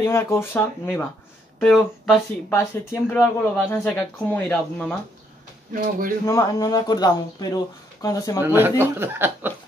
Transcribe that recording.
Una cosa nueva. Pero para septiembre o algo lo van a sacar. ¿Cómo era, mamá? No me acuerdo. No nos acordamos, pero cuando se me No nos acuerde. Acordamos.